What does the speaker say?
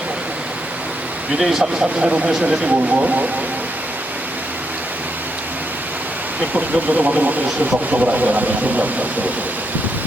বিজয়ী ছাত্রছাত্রীদের উদ্দেশ্যে যেটি বলবো, শেষ পর্যন্ত তোমাদের উদ্দেশ্যে বক্তব্য রাখবেন, আমি শুনলাম।